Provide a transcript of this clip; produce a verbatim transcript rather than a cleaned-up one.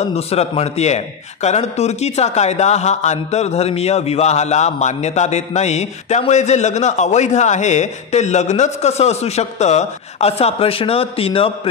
नुसरत म्हणतीये, कारण तुर्कीचा कायदा हा आंतरधर्मीय विवाहाला मान्यता देत नाही. त्यामुळे जे लग्न अवैध आहे ते लग्नच कसं असू शकतं, असा प्रश्न तिनं.